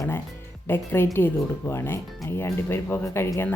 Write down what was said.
Decorate ചെയ്ത് കൊടുക്കുവാണേ. ഈ അണ്ടിപ്പരിപ്പൊക്കെ കഴിക്കാൻ.